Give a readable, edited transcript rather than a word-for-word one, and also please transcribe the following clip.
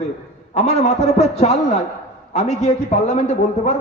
আমার মাথার উপর চাল নাই, আমি গিয়ে কি পার্লামেন্টে বলতে পারবো?